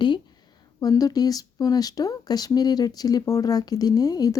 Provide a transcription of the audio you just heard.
1 tea ಸ್ಪೂನಷ್ಟು Kashmiri red chilli powder ಹಾಕಿದ್ದೀನಿ. ಇದು.